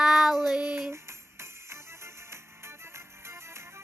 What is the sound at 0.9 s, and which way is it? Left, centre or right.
Music, right.